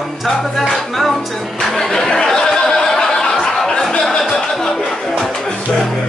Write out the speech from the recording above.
On top of that mountain.